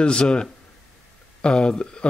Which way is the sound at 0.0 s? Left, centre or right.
Centre.